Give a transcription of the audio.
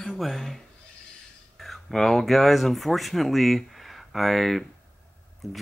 Away. Well, guys, unfortunately, I